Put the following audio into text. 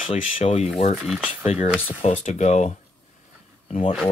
Actually show you where each figure is supposed to go and what